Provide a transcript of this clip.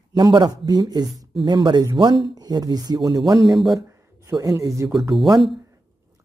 Number of beam is member is 1. Here we see only one member, so n is equal to 1.